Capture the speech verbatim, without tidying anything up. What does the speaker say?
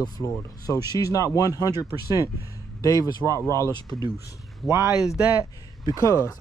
Florida. So she's not one hundred percent Davis Rottweilers produced. Why is that? Because